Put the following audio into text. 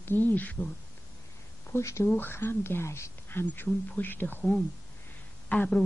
گیر شد. پشت او خم گشت همچون پشت خم. ابرو.